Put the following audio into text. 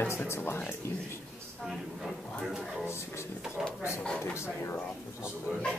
That's a lot of years. 6 years. Somebody takes the year off or something.